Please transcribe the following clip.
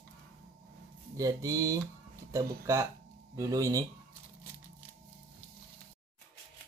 Jadi kita buka dulu ini.